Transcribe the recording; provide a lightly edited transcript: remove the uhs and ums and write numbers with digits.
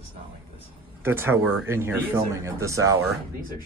It's not like this. That's how we're in here filming at this hour.